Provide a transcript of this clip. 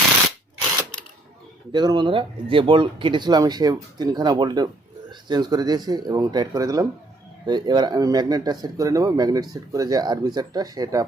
দেখুন বন্ধুরা, যে বোল্ট কেটেছিল আমি সে তিনখানা বোল্ট চেঞ্জ করে দিয়েছি এবং টাইট করে দিলাম। তো এবার আমি ম্যাগনেটটা সেট করে নেব। ম্যাগনেট সেট করে যে আর্মিচারটা সেটা।